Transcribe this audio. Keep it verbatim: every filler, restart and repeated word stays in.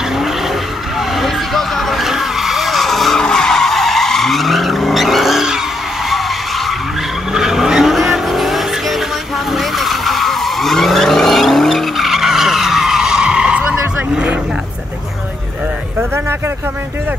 Casey goes all the way around. All they have to do is scare the one cop away and they can continue. It's when there's like eight cops that they can't really do that at, you know? But they're not gonna come in and do that.